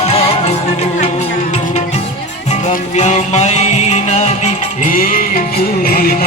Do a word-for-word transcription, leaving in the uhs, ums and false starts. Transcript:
రమ్యమైనది యేసుని.